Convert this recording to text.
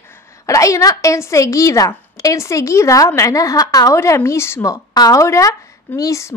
رأينا enseguida. Enseguida معناها ahora mismo، ahora mismo.